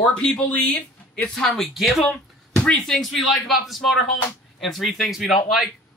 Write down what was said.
Before people leave, it's time we give them 3 things we like about this motorhome and 3 things we don't like.